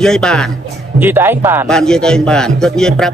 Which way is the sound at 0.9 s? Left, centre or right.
Centre.